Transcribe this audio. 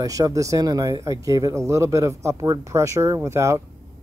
I shoved this in and I gave it a little bit of upward pressure without